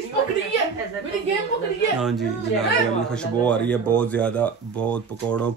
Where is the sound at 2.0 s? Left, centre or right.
Centre.